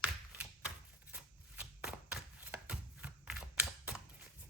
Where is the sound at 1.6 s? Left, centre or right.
Centre.